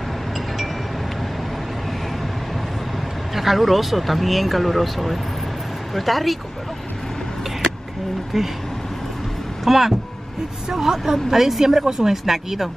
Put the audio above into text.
Está caluroso, está bien caluroso hoy. Pero está rico, pero. Ok. Come on. It's so hot. Adi siempre con sus snackitos.